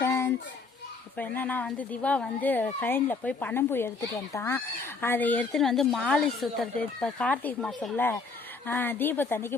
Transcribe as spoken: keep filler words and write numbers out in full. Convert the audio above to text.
Friends, இப்போ என்னென்னா வந்து திவா வந்து கைனில் போய் பனம்பூ எடுத்துகிட்டு வந்துட்டான். அதை எடுத்துகிட்டு வந்து மாலை சுற்றுறது. இப்போ கார்த்திகை மாதம்ல தீபத்தன்னைக்கு.